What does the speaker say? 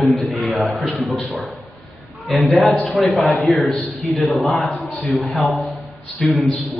A Christian bookstore. In Dad's 25 years, he did a lot to help students.